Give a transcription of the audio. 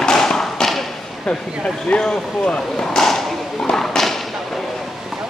We got 0-4.